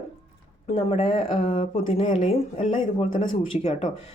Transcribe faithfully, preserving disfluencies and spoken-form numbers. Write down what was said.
നമ്മുടെ പുതിന ഇലയും എല്ലാം ഇതുപോലെ തന്നെ സൂക്ഷിക്കുക കേട്ടോ.